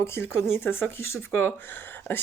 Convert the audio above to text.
Kilku dni te soki szybko.